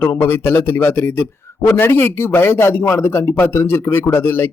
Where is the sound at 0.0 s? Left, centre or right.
Left.